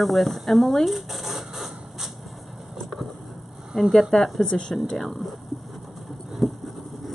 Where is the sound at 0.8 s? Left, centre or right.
Centre.